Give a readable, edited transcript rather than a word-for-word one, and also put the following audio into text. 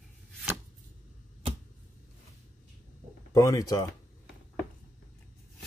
Ponyta.